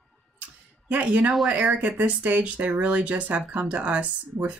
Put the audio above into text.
Yeah, you know what, Eric, at this stage, they really just have come to us with